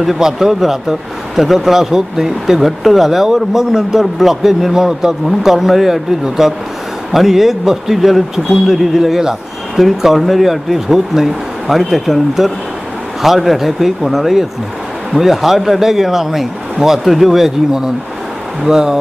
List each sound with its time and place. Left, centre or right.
0.0 s speech: centre